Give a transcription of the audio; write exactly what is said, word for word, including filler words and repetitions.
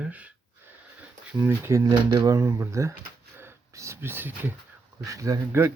Şimdi kediler de var mı burada? Pis pis ki kuşlar. Gök.